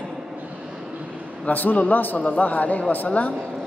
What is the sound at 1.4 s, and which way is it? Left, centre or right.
A man's voice, left.